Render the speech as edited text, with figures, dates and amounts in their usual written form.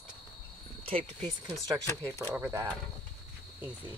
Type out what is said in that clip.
Taped a piece of construction paper over that. Easy.